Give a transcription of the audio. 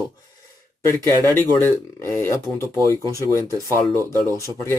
Perché era rigore e appunto poi conseguente fallo da rosso, perché.